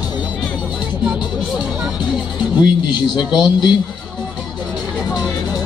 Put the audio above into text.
15 secondi.